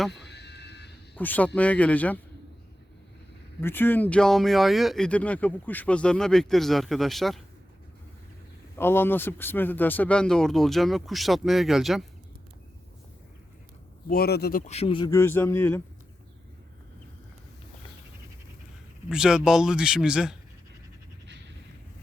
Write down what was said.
Kuş satmaya geleceğim. Bütün camiayı Edirnekapı Kuş Pazarı'na bekleriz arkadaşlar. Allah nasip kısmet ederse ben de orada olacağım ve kuş satmaya geleceğim. Bu arada da kuşumuzu gözlemleyelim. Güzel ballı dişimize.